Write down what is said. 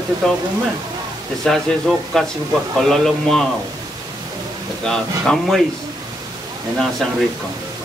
Doadoahk me, de sahsi soh kasik pwe kaloalamwahu, de kamweis en ahsang rehn Kauno.